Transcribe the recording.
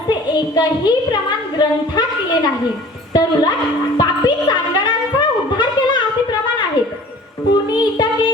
असे एकही प्रमाण ग्रंथात दिले नाही, तर उलट पापी चांडाळांचा उद्धार केला असे प्रमाण आहेत. पुनीत.